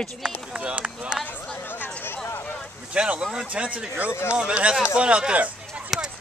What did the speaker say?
Good job. McKenna, a little intensity, girl. Come on, man. Have some fun out there.